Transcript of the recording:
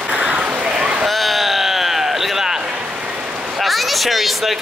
Look at that. That's cherry snow.